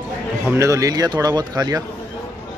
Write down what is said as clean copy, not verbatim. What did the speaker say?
हमने तो ले लिया, थोड़ा बहुत खा लिया।